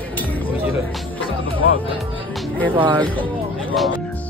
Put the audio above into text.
Oh yeah. What's up to the vlog, bro? Hey vlog.